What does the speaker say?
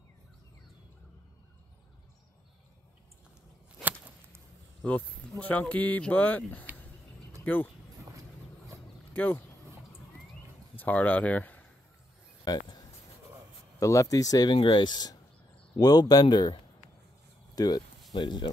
A little chunky, but go. Go. It's hard out here. All right. The lefty saving grace. Will Bender. Do it, ladies and gentlemen.